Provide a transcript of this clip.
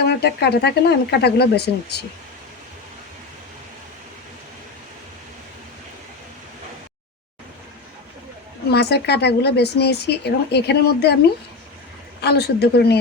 আমার একটা কাঁটা থাকে না, আমি কাঁটাগুলো বেছে নিচ্ছি। মাছের কাঁটাগুলো বেছে নিয়েছি এবং এখানের মধ্যে আমি আলু সিদ্ধ করে নিয়ে।